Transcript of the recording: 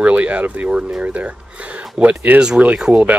Really out of the ordinary there. What is really cool about